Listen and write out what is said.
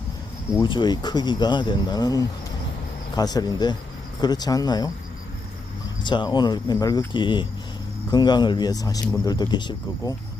우주의 크기가 된다는 가설인데 그렇지 않나요? 자, 오늘 맨발 걷기 건강을 위해서 하신 분들도 계실 거고.